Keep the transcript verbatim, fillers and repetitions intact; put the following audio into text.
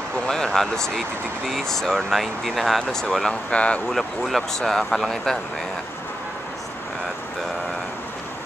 Po ngayon, halos eighty degrees or ninety na halos. Walang kaulap-ulap sa kalangitan. Ayan. At uh,